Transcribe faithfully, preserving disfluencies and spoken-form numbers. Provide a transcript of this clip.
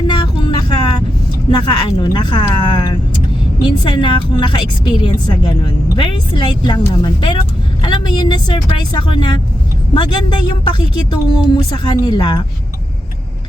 Na akong naka, naka ano, naka, minsan na akong naka-experience sa ganun. Very slight lang naman. Pero, alam mo yun, na-surprise ako na maganda yung pakikitungo mo sa kanila.